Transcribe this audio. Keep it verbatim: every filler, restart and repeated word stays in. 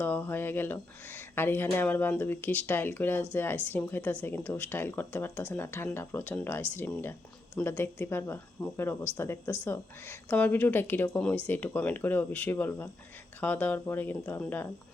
হয়ে গেল। আর এখানে আমার বান্ধবী কি স্টাইল করে যে আইসক্রিম খাইতেছে, কিন্তু স্টাইল করতে পারতেছে না, ঠান্ডা প্রচণ্ড আইসক্রিমটা। তোমরা দেখতে পারবা মুখের অবস্থা দেখতেছো। তো আমার ভিডিওটা কীরকম হয়েছে একটু কমেন্ট করে অবশ্যই বলবা। খাওয়া দাওয়ার পরে কিন্তু আমরা।